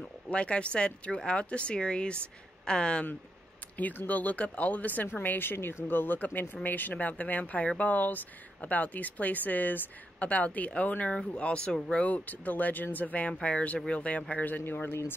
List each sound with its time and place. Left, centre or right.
0.0 s speech: centre
3.7 s speech: left
12.0 s speech: left